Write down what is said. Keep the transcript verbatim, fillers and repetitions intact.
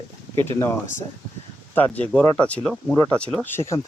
কেটে নেওয়া হয়েছে। তার যে গোড়াটা ছিল, মুড়াটা ছিল, সেখান।